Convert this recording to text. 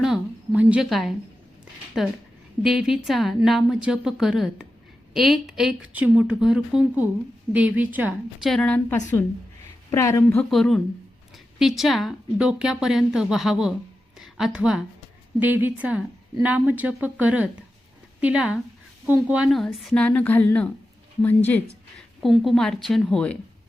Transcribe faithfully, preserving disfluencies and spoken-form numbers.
म्हणजे काय? तर देवीचा नामजप करत एक एक चिमूटभर कुंकू देवीच्या चरणांपासून प्रारंभ करून तिच्या डोक्यापर्यंत व्हावं अथवा देवीचा नामजप करत तिला कुंकवानं स्नान घालणं म्हणजेच कुंकुमार्चन होय.